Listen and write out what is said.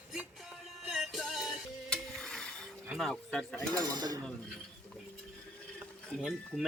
అన్న, ఒకసారి సాయి గారు వంట తినాలి. నేను.